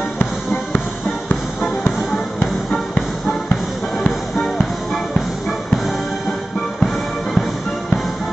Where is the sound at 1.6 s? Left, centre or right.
Centre.